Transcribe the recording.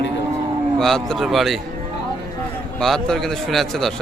72-এর বাড়ি, 72 কিন্তু শোনা যাচ্ছে দর্শক।